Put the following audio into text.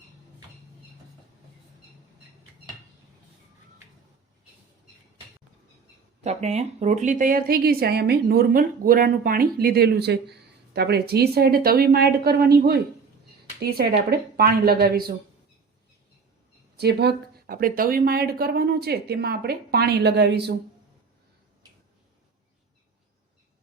તો આપણે અહીંયા રોટલી તૈયાર થઈ ગઈ છે. અહીંયા મેં નોર્મલ ગોરાનું પાણી લીધેલું છે. તો આપણે જે સાઈડ તવીમાં એડ કરવાની હોય તે સાઈડ આપણે પાણી લગાવીશું. જે ભાગ આપણે તવીમાં એડ કરવાનો છે તેમાં આપણે પાણી લગાવીશું.